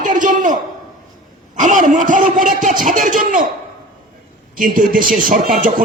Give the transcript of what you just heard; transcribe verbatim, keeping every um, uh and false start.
জন্য, আমার মাথার উপর একটা ছাদের জন্য। কিন্তু এই দেশের সরকার যখন